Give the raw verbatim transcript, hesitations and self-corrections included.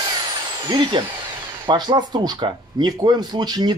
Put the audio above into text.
Видите? Пошла стружка. Ни в коем случае не